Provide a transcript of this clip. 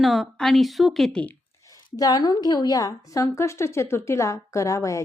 आणि सुख येते. जाणून घेऊया संकष्ट चतुर्थीला करावयाचे.